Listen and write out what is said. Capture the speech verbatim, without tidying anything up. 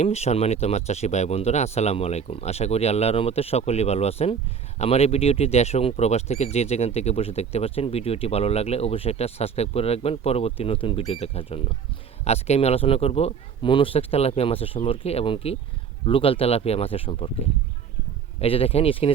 সম্মানিত মাছ চাষি ভাই বন্ধুরা, আসসালামু আলাইকুম। আশা করি আল্লাহর রহমতে সকলেই ভালো আছেন। আমার এই ভিডিওটি দেশ এবং প্রবাস থেকে যে যেখান থেকে বসে দেখতে পাচ্ছেন, ভিডিওটি ভালো লাগলে অবশ্যই একটা সাবস্ক্রাইব করে রাখবেন পরবর্তী নতুন ভিডিও দেখার জন্য। আজকে আমি আলোচনা করব মনোসেক্স তেলাপিয়া মাছের সম্পর্কে এবং কি লোকাল তেলাপিয়া মাছের সম্পর্কে। এই যে দেখেন স্ক্রিনে।